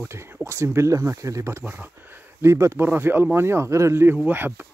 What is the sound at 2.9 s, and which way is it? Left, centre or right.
Speech, right.